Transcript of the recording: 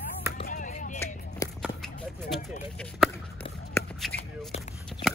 That's it, that's it, that's it. You.